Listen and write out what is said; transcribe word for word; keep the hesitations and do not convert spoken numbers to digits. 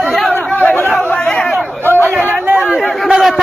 Naga.